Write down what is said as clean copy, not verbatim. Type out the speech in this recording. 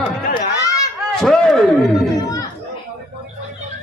Say.